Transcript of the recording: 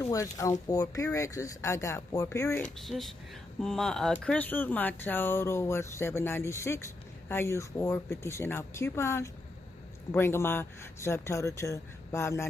Was on 4 Purexes. I got 4 Purexes. My crystals, my total was $7.96. I used 4 50-cent off coupons, bringing my subtotal to $5.96.